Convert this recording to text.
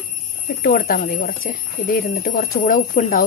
ഇട്ട് കൊടുത്താൽ മതി. കുറച്ച് ഇത് ഇരുന്നിട്ട് കുറച്ചുകൂടെ ഉപ്പുണ്ടാവും.